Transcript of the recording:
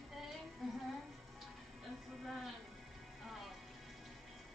Thing. And so then.